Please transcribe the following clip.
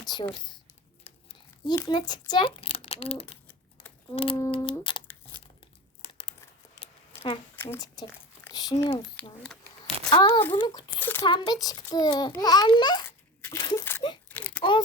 Açıyoruz. Yiğit, ne çıkacak? Heh, ne çıkacak? Düşünüyor musun abi? Aa, bunun kutusu pembe çıktı. Pembe.